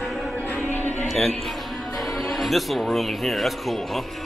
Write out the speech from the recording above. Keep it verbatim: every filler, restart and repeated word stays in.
And this little room in here, that's cool, huh?